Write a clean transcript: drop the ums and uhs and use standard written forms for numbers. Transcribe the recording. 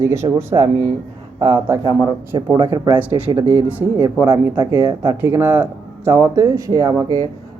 জিজ্ঞাসা করছে, আমি তাকে আমার সে প্রোডাক্টের প্রাইসটা সেটা দিয়ে দিছি। এরপর আমি তাকে তার ঠিকানা চাওয়াতে সে আমাকে।